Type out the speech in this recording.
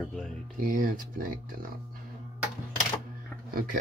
Blade. Yeah, it's been acting up. Okay.